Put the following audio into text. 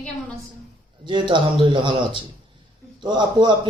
কেমন আছেন? জি, তো আলহামদুলিল্লাহ ভালো আছি। তো আপু, আপনি